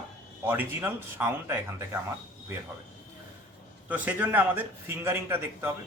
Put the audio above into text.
Original সাউন্ডটা এখান থেকে আমার বের হবে। তো সেই জন্য আমাদের ফিঙ্গারিংটা দেখতে হবে।